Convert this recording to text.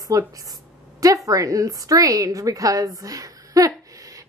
Looked different and strange because